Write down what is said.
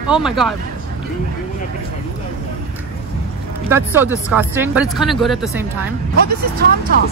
Oh my God. That's so disgusting, but it's kind of good at the same time. Oh, this is Tom Tom.